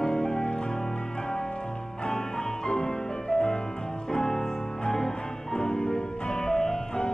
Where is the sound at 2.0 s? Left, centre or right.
Left.